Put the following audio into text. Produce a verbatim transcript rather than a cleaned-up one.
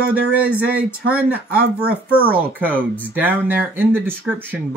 So there is a ton of referral codes down there in the description.